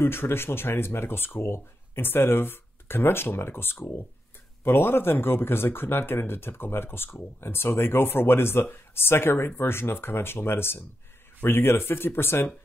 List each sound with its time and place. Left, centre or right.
0.0 s speech: left